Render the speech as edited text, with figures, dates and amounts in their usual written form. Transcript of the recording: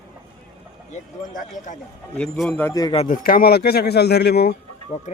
एक दोन दात, एक आदत. एक दोन दाते, एक आदत. कामाला कशा कशाला धरले मामा?